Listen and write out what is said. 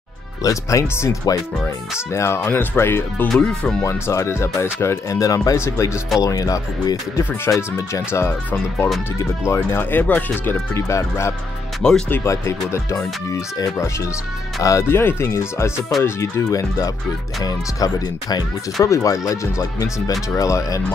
Let's paint Synthwave Marines. Now, I'm going to spray blue from one side as our base coat, and then I'm basically just following it up with different shades of magenta from the bottom to give a glow. Now, airbrushes get a pretty bad rap, mostly by people that don't use airbrushes. The only thing is, I suppose you do end up with hands covered in paint, which is probably why legends like Vincent Venturella and